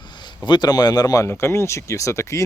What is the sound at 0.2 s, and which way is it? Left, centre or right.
Speech, left.